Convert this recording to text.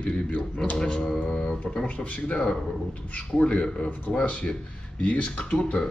Перебил. Ну, хорошо. Потому что всегда вот в школе, в классе есть кто-то,